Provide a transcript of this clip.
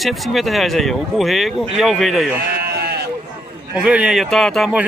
150 reais aí, ó. O borrego e a ovelha aí, ó. Ovelhinha aí, ó, tá.